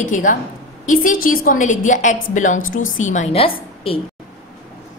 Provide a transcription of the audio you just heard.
देखिएगा, इसी चीज को हमने लिख दिया x belongs to C minus A।